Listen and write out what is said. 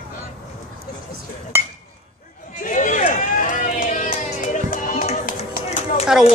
Had a